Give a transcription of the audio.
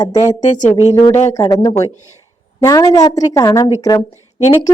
അദ്ദേഹത്തെ ചെവിയിലൂടെ കടന്നുപോയി. നാളെ രാത്രി കാണാം വിക്രം. നിനക്ക്.